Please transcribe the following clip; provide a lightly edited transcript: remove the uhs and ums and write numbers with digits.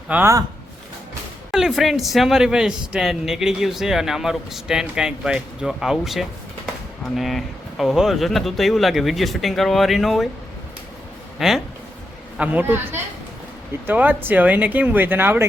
હા ફ્રેન્ડ્સ, અમારી ભાઈ સ્ટેન્ડ નીકળી ગયું છે અને અમારું સ્ટેન્ડ કંઈક ભાઈ જો આવું છે. અને ઓહો, જો ને, તું તો એવું લાગે વિડીયો શૂટિંગ કરવા વાળી ન હોય. હે, આ મોટું એ તો વાત છે. હવે એને કેમ હોય, તને આવડે?